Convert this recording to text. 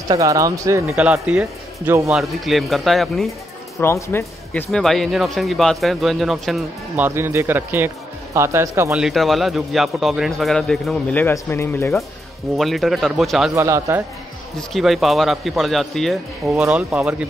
तक आराम से निकल आती है, जो मारुति क्लेम करता है अपनी फ्रॉन्क्स में। इसमें भाई इंजन ऑप्शन की बात करें, दो इंजन ऑप्शन मारुति ने देकर रखे हैं। एक आता है इसका 1 लीटर वाला, जो कि आपको टॉप वेरिएंट्स वगैरह देखने को मिलेगा, इसमें नहीं मिलेगा। वो 1 लीटर का टर्बो चार्ज वाला आता है, जिसकी भाई पावर आपकी पड़ जाती है, ओवरऑल पावर की।